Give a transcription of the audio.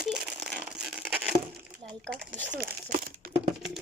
І лялька висувається.